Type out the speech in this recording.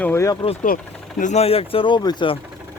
нього. Я просто не знаю, як це робиться.